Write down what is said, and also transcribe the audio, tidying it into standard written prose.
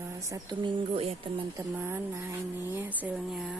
1 minggu ya teman-teman. Nah, ini hasilnya.